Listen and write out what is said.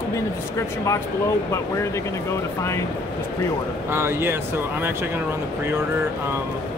Will be in the description box below, but where are they going to go to find this pre-order? Yeah, so I'm actually going to run the pre-order.